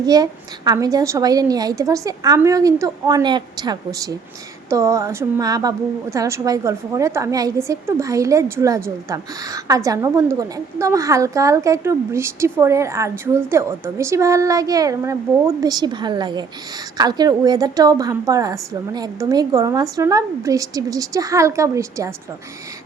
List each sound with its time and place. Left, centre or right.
0.0 s a woman's voice: centre